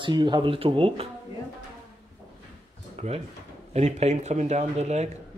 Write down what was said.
See you have a little walk? Yeah. Great. Any pain coming down the leg?